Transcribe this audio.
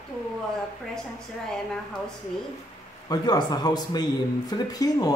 To present, sir, I am a housemaid. Oh, you are a housemaid in Philippines or